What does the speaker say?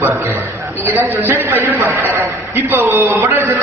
இருக்கேன். நீங்க தான். சரிப்பா, இருப்பா. இப்போ உடனே.